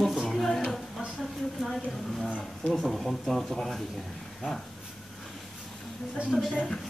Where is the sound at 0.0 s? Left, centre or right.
Centre.